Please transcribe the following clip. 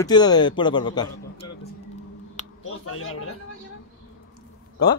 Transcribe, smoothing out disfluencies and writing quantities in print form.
Surtida de pura barbacoa. Claro que sí. Todos para llevar, ¿verdad? ¿Cómo?